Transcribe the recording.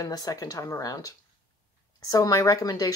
The second time around. So my recommendation.